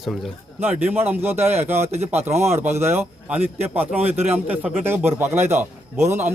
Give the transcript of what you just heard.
समजा. ना, डिमांड आमकां त्या हेका तेजे पात्रांवां हाडपाक जायो आनी ते पात्रांव येतरी आमी ते सगळे ताका भरपाक लायता, भरून.